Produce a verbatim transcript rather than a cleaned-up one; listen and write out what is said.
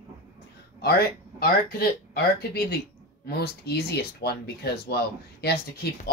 R, R could, R could be the most easiest one because, well, he has to keep